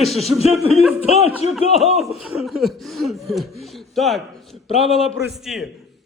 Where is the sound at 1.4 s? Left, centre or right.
Left.